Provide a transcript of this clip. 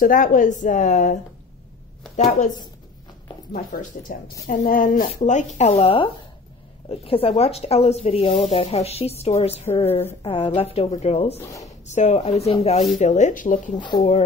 So that was my first attempt. And then, like Ella, because I watched Ella's video about how she stores her leftover drills, so I was in Value Village looking for